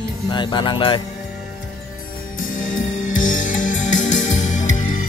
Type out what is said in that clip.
Đây, ba lăng đây.